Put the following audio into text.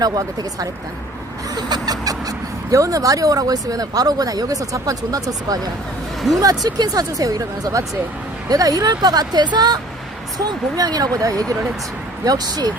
라고 하기 되게 잘했다. 여느 마리오라고 했으면 바로 그냥 여기서 자판 존나 쳤을 거 아니야. 누나 치킨 사주세요 이러면서, 맞지? 내가 이럴 것 같아서 손보명이라고 내가 얘기를 했지. 역시.